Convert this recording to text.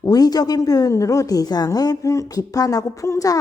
우의적인 표현으로 대상을 비판하고 풍자.